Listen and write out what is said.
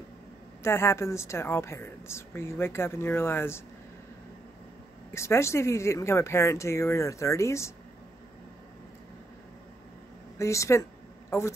That happens to all parents, where you wake up and you realize, especially if you didn't become a parent until you were in your 30s, that you spent over